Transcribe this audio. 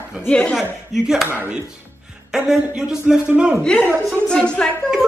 It's like you get married and then you're just left alone. Yeah, like, sometimes just like, oh.